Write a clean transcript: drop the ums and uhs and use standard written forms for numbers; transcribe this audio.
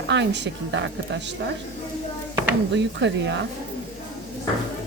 Aynı şekilde arkadaşlar. Onu da yukarıya.